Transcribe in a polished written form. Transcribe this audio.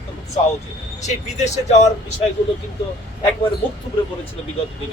খুব সহজে। সেই বিদেশে যাওয়ার বিষয়গুলো কিন্তু একবারে মুখ থুবড়ে পড়েছিল বিগত দিনে।